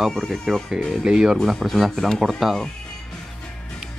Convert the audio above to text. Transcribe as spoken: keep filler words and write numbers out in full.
Porque creo que he leído a algunas personas que lo han cortado.